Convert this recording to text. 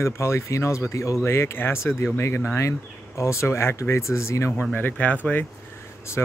The polyphenols, but the oleic acid, the omega-9, also activates the xenohormetic pathway. So